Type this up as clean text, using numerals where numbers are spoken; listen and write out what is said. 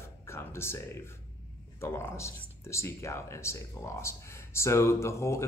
come to save the lost, to seek out and save the lost. So the whole